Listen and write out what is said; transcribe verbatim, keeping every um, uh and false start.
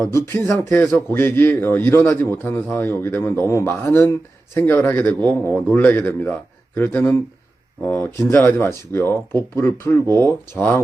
눕힌 상태에서 고객이 어, 일어나지 못하는 상황이 오게 되면 너무 많은 생각을 하게 되고 어, 놀라게 됩니다. 그럴 때는 어, 긴장하지 마시고요. 복부를 풀고 저항.